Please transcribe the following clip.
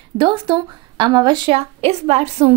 दोस्तों, अमावस्या इस बार सोमवार।